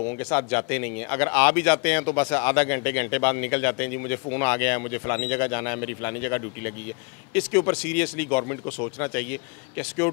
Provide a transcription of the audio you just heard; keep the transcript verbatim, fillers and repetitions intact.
लोगों के साथ जाते नहीं हैं। अगर आ भी जाते हैं तो बस आधा घंटे घंटे बाद निकल जाते हैं, जी मुझे फ़ोन आ गया है, मुझे फ़लानी जगह जाना है, मेरी फ़लानी जगह ड्यूटी लगी है। इसके ऊपर सीरियसली गवर्नमेंट को सोचना चाहिए कि सिक्योरिटी।